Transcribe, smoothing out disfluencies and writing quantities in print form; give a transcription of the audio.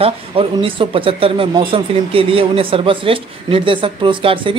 और 1975 में मौसम फिल्म के लिए उन्हें सर्वश्रेष्ठ निर्देशक पुरस्कार से भी।